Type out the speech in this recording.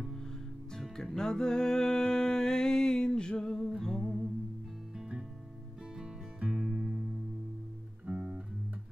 Took another angel home.